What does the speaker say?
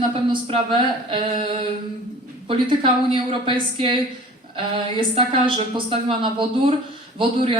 Na pewno sprawę. Polityka Unii Europejskiej jest taka, że postawiła na wodór. Wodór.